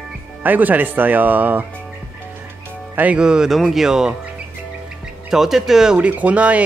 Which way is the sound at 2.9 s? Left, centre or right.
Centre.